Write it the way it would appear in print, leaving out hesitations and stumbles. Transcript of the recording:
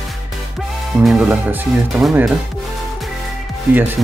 Uniéndolas así de esta manera. Y así.